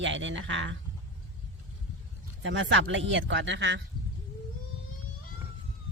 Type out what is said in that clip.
ญ่ๆเลยนะคะ จะมาสับละเอียดก่อนนะคะ